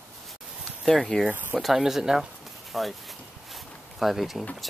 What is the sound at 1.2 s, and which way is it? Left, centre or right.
Speech, right.